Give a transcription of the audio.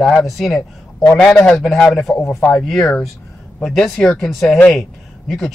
I haven't seen it. Orlando has been having it for over 5 years, but this here can say, hey, you could.